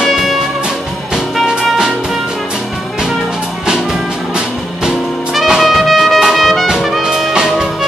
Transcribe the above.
(no speech)